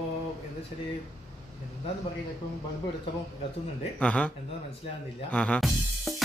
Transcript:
എന്താ വെച്ചാൽ എന്താന്ന് പറയില്ല, ഇപ്പം ബൾബ് എടുത്തപ്പോൾ കത്തുന്നുണ്ട്, എന്താന്ന് മനസ്സിലാകുന്നില്ല.